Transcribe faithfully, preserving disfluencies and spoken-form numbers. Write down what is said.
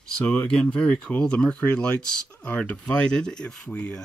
So again, very cool. The mercury lights are divided. If we uh,